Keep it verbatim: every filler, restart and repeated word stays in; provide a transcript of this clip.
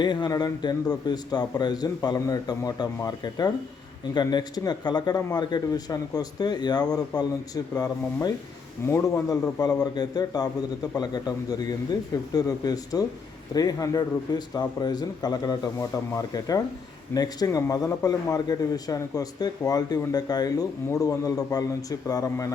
Three hundred and ten rupees top price in Palamaner tomato market. ఇంకా next ఇంకా Kalakada market విషయానికి వస్తే యాభై రూపాయల నుంచి ప్రారంభమై మూడు వందల రూపాయల వరకు అయితే టాప్ ధర అయితే పలకటం జరిగింది. Fifty rupees to three hundred rupees top price in Kalakada tomato market. Next ఇంకా మదనపల్లి మార్కెట్ విషయానికి వస్తే క్వాలిటీ ఉండే కాయలు మూడు వందల రూపాయల నుంచి ప్రారంభమైన.